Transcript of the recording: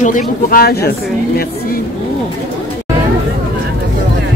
Journée, bon courage. Merci.